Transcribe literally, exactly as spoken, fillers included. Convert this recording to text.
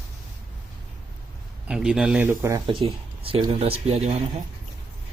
ગિનલને એ લોકોને પછી શેરડીનો રસ પીવા જવાનું છે.